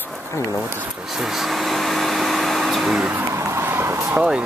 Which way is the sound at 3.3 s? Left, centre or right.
Right.